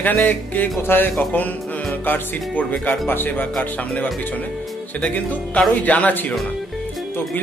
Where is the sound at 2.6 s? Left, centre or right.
Left.